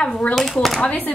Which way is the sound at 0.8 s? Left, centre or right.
Left.